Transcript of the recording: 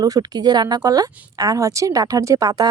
শুটকি দিয়ে রান্না করলাম। আর হচ্ছে ডাঁটার যে পাতা।